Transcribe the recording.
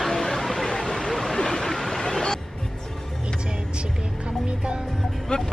이제 집에 갑니다.